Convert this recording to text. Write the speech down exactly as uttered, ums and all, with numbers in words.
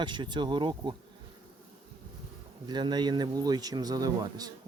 Що цього року для неї не було й чим заливатися.